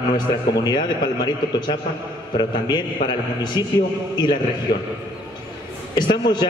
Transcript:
Nuestra comunidad de Palmarito Tochapa, pero también para el municipio y la región. Estamos ya